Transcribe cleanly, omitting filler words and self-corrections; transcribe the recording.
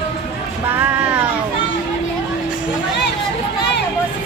Wow.